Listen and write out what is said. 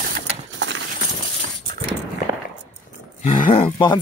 Machen